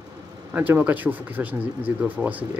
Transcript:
أنتم كتشوفوا كيفاش نزيدوا الفواصل.